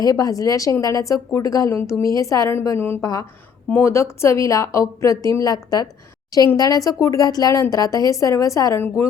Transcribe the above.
हे भाजलेल्या शेंगदाण्याचं कूट घालून तुम्ही हे सारण बनवून पहा, मोदक चवीला अप्रतिम लागतात. शेंगदाण्याचं कूट घातल्यानंतर आता हे सर्व सारण गूळ.